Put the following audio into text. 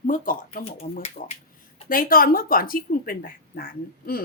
เมื่อก่อนต้องบอกว่าเมื่อก่อน ในตอนเมื่อก่อนที่คุณเป็นแบบนั้น